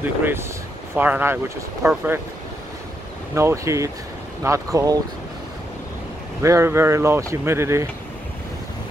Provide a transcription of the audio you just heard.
Degrees Fahrenheit, which is perfect. No heat, not cold. Very, very low humidity.